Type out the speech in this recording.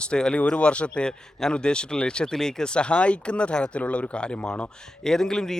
അല്ലെങ്കിൽ ഒരു വർഷത്തെ ഞാൻ ഉദ്ദേശിച്ചിട്ടുള്ള ലക്ഷ്യത്തിലേക്ക് സഹായിക്കുന്ന തരത്തിലുള്ള ഒരു കാര്യമാണോ, ഏതെങ്കിലും.